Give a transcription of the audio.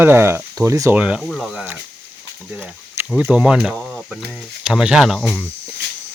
ถั่วลิสงเลย ဝံသိမီၢ်န့ၣ် ธรรมชาติ နီၤ.